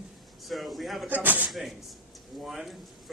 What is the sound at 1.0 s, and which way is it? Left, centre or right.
Speech, right.